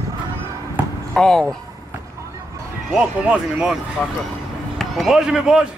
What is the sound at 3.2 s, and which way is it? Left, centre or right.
Speech, centre.